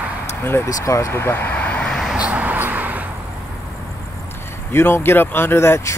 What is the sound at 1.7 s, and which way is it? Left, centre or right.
Vehicle, centre.